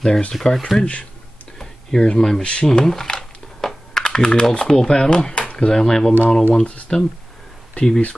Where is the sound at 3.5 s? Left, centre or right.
Centre.